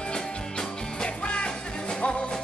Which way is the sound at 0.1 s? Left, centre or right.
Left.